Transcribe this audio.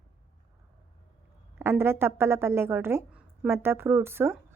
ಅಂದ್ರೆ ತಪ್ಪಲ ಪಲ್ಯಗಳು ರೀ, ಮತ್ತು ಫ್ರೂಟ್ಸು.